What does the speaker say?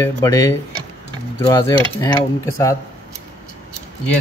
बड़े दरवाजे होते हैं उनके साथ ये।